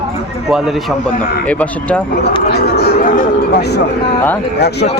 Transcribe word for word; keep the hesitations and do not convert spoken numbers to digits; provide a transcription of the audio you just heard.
Quality সম্পন্ন। এই পাশেরটা? পাঁচশো। হ্যাঁ। একশো।